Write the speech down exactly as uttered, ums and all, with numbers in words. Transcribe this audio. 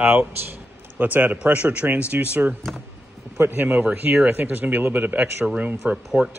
Out. Let's add a pressure transducer. We'll put him over here. I think there's gonna be a little bit of extra room for a port.